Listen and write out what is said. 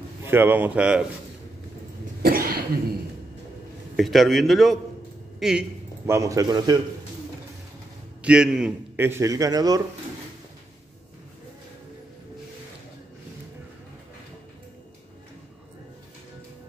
Ya vamos a estar viéndolo y vamos a conocer quién es el ganador.